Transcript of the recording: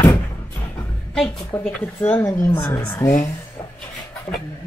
はい、ここで靴を脱ぎます。そうですね。